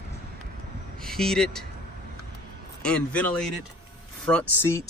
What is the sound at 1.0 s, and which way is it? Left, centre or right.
Speech, centre.